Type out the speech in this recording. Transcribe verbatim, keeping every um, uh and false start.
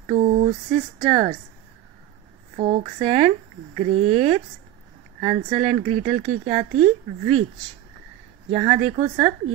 Two sisters, Fox and grapes. Hansel and Gretel की क्या थी? विच। यहाँ देखो सब।